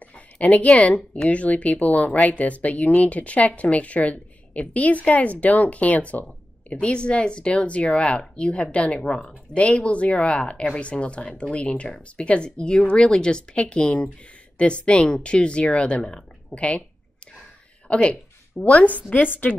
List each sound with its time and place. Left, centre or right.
0.1 s speech: left
17.8 s speech: left